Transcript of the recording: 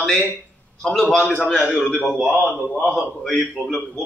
हम लोग भगवान के सामने आते रोते, भगवान भगवान ये प्रॉब्लम है, वो।